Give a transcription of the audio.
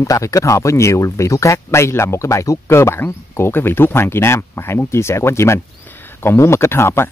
Chúng ta phải kết hợp với nhiều vị thuốc khác. Đây là một cái bài thuốc cơ bản của cái vị thuốc Hoàng Kỳ Nam mà Hải muốn chia sẻ của anh chị mình. Còn muốn mà kết hợp á,